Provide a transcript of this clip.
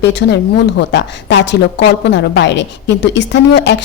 পেছনের মূল হোতা, তা ছিল কল্পনারও বাইরে। কিন্তু স্থানীয় এক